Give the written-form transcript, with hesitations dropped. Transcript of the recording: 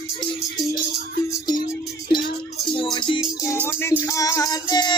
বলি কোনখানে?